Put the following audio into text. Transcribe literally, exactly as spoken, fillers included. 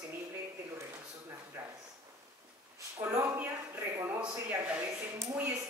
Sostenible de los recursos naturales. Colombia reconoce y agradece muy